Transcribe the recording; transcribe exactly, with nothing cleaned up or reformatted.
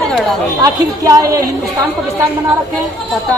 आखिर क्या ये हिंदुस्तान पाकिस्तान बना रखे हैं, पता।